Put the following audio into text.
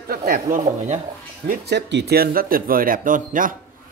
Rất đẹp luôn mọi người nhá. Mít xếp chỉ thiên rất tuyệt vời đẹp luôn nhá.